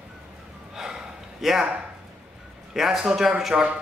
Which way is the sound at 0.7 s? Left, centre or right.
Centre.